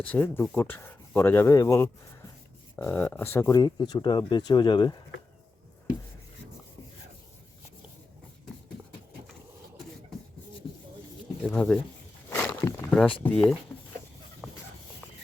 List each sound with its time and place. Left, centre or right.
0.0 s speech: centre
11.4 s speech: centre
12.3 s a sound: centre